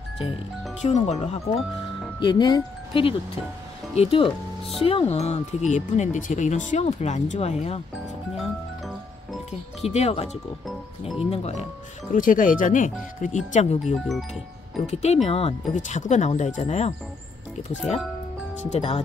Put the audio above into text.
이제 키우는 걸로 하고, 얘는 페리도트. 얘도 수영은 되게 예쁜 애인데 제가 이런 수영을 별로 안 좋아해요. 그래서 그냥 이렇게 기대어가지고 그냥 있는 거예요. 그리고 제가 예전에 그 잎장 여기 이렇게 떼면 여기 자구가 나온다 했잖아요. 이렇게 보세요. 진짜 나와.